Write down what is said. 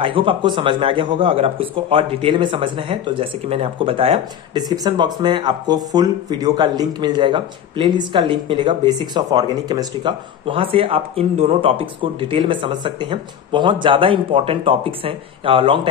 I hope आपको समझ में आ गया होगा। अगर आपको इसको और डिटेल में समझना है तो जैसे कि मैंने आपको बताया, डिस्क्रिप्शन बॉक्स में आपको फुल वीडियो का लिंक मिल जाएगा, प्लेलिस्ट का लिंक मिलेगा basics of organic chemistry का, वहां से आप इन दोनों टॉपिक्स को डिटेल में समझ सकते हैं। बहुत ज्यादा इंपॉर्टेंट टॉपिक्स हैं, लॉन्ग।